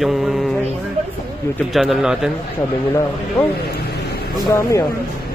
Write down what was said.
Yung YouTube channel natin, sabi nila, oh, ang dami ah.